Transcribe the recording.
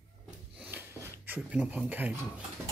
Tripping up on cables.